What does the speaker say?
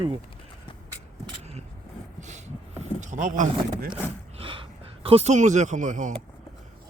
전화번호도 있네. 커스텀으로 제작한 거야, 형.